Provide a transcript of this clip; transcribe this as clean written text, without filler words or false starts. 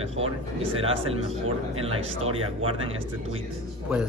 Mejor y serás el mejor en la historia. Guarden este tweet. Puede.